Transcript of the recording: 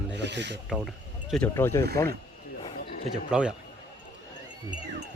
Ntev los 96 na, 96, 94 ne, 94 yom.